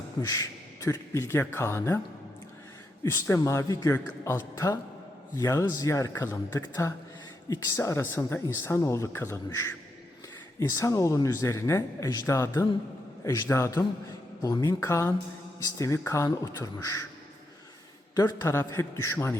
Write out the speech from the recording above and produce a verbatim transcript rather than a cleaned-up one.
Yaratmış Türk Bilge Kağan'ı, üstte mavi gök, altta yağız yer kılındıkta ikisi arasında insanoğlu kılınmış. İnsanoğlunun üzerine ecdadın, ecdadım Bumin Kağan, İstemi Kağan oturmuş. Dört taraf hep düşman.